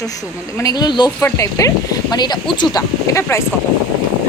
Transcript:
শু মানে এগুলো লোফার টাইপের, মানে এটা উঁচুটা। এটা প্রাইস কত?